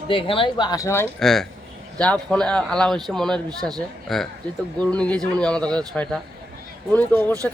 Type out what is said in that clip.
দেখে নাই বা আসে নাই। যা ফোনে আলাপ হয়েছে মনের বিশ্বাসে, যেহেতু গরু নিয়ে গেছে উনি আমাদের কাছে 6টা, উনি তো অবশ্যই।